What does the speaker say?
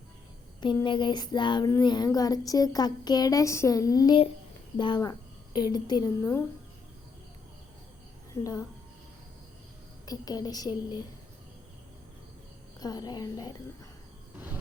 പിന്നെ ഗൈസ്, അവിടുന്ന് ഞാൻ കുറച്ച് കക്കയുടെ ഷെല്ല് ഇതാവാ എടുത്തിരുന്നു. കണ്ടോ, കക്കയുടെ ഷെല്ല് കുറേ ഉണ്ടായിരുന്നു.